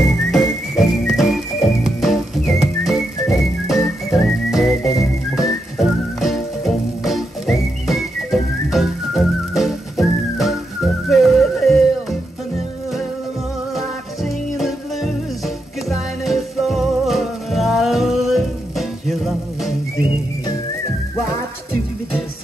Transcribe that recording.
Well, I never felt more like singing the blues, 'cause I never thought that I would lose your love, dear. What you do me this?